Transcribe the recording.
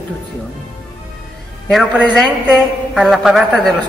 Istituzioni. Ero presente alla parata dello